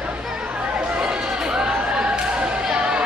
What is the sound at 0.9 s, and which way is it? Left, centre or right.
Run, right.